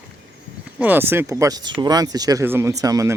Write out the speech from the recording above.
Ну, а самі побачите, що вранці черги за млинцями немає.